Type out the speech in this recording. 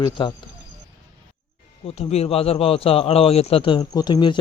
मिळतात. कोथिंबीर बाजारभावाचा आढावा घेतला तर कोथिंबीरच्या.